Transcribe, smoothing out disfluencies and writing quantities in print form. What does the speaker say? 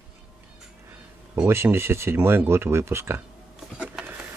87 год выпуска.